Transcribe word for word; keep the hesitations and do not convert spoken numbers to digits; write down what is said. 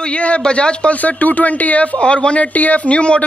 तो ये है Bajaj Pulsar to twenty F और one eighty F new model.